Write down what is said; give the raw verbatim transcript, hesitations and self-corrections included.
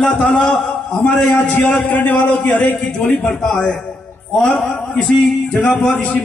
अल्लाह ताला हमारे यहाँ जियारत करने वालों की हर एक की झोली भरता है और इसी जगह पर इसी।